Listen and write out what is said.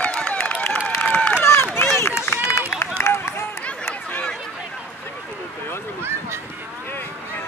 Come on, Beach!